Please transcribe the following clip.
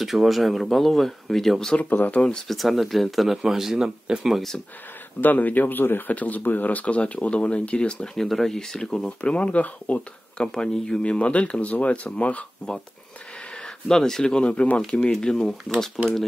Уважаемые рыболовы, видеообзор подготовлен специально для интернет-магазина F-Magazine. В данном видеообзоре хотелось бы рассказать о довольно интересных, недорогих силиконовых приманках от компании Yumi. Моделька называется MagWatt. Данная силиконовая приманка имеет длину 2,5